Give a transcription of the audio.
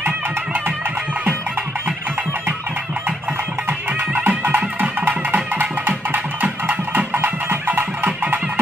(no speech)